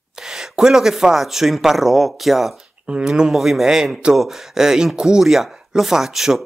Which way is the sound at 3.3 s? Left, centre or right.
Centre.